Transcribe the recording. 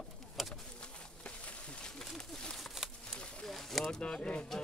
Dog, dog, dog, dog.